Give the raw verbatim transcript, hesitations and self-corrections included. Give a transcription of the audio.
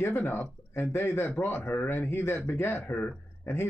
Given up, and they that brought her, and he that begat her, and he